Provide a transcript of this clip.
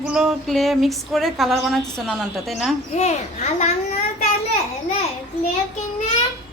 গুলো clay mix করে colour বানাচ্ছ নানানটা, তাই না? হ্যাঁ, আর আমরা তাহলে ক্লে কিনে।